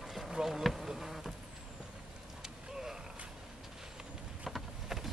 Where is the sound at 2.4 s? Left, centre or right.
Centre.